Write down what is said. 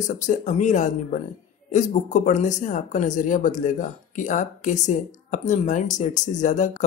सबसे अमीर आदमी बने। इस बुक को पढ़ने से आपका नज़रिया बदलेगा कि आप कैसे अपने माइंडसेट से ज़्यादा।